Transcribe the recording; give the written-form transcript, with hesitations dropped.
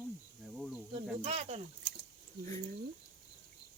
แต่บ่รู้ ต้นยูคาต้นน่ะ